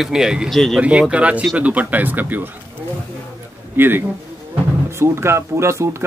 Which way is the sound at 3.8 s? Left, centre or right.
Right.